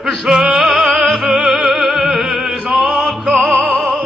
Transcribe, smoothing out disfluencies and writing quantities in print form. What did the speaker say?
Je veux encore.